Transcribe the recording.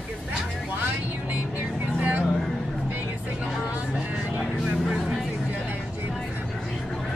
Is that why you named your kid that? Being a single mom and you have Bruce Jenna and Jameson?